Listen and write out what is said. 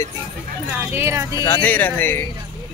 Radhe Radhe. Radhe Radhe.